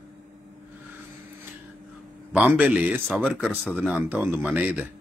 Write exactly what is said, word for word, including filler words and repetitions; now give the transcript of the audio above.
ಬಾಂಬೆಲಿ ಸಾವರ್ಕರ್ ಸದನ ಅಂತ ಒಂದು ಮನೆ ಇದೆ.